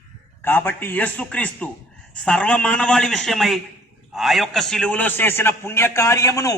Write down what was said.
కాబట్టి యేసుక్రీస్తు సర్వమానవాళి విషయమై ఆ యొక్క సిలువలో చేసిన పుణ్యకార్యమును.